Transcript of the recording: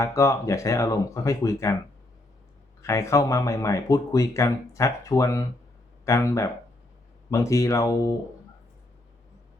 ก็อย่าใช้อารมณ์ค่อยๆคุยกัน ใครเข้ามาใหม่ๆ พูดคุยกันชักชวน กันแบบ บางทีเรา